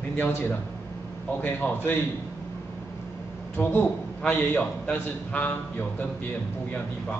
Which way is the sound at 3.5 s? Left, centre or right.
Centre.